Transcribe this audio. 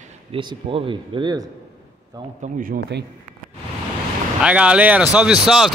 Desse povo aí, beleza? Então, tamo junto, hein? Aí, galera, salve, salve!